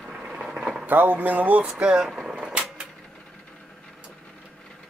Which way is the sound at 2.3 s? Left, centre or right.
Right.